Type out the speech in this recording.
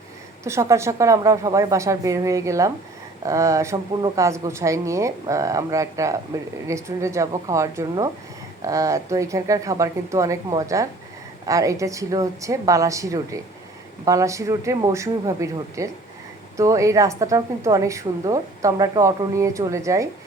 তো সকাল সকাল আমরা সবাই বাসার বের হয়ে গেলাম। সম্পূর্ণ কাজ গোছাই নিয়ে আমরা একটা রেস্টুরেন্টে যাব খাওয়ার জন্য। তো এখানকার খাবার কিন্তু অনেক মজার। আর এটা ছিল হচ্ছে বালাসী রোডে মৌসুমী ভাবির হোটেল। তো এই রাস্তাটাও কিন্তু অনেক সুন্দর। তো আমরা একটা অটো নিয়ে চলে যাই।